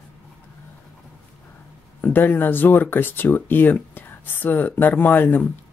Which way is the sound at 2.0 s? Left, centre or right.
Left.